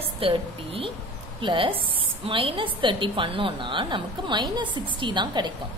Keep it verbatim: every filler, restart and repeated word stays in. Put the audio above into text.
Thirty plus minus thirty பண்ணோம்னா நமக்கு minus sixty தான் கிடைக்கும்.